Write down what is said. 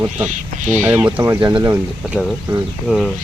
మొత్తం అది మొత్తం ఆ జెండాలే ఉంది. అట్లా.